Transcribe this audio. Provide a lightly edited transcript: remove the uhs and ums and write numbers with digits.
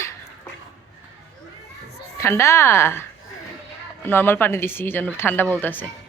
ঠান্ডা, নর্মাল পানি দিছি, এই জন্য ঠান্ডা বলতেছে।